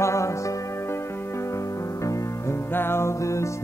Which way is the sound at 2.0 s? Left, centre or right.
Left.